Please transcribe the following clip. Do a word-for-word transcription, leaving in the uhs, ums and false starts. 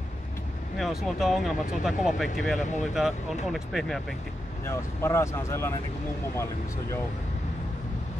Joo, sulla on tää ongelma, että sulla on tää kova penkki vielä, mulla oli tää on onneksi pehmeä penkki. Joo, siis paras on sellainen niinku mummomalli, missä on jouhe.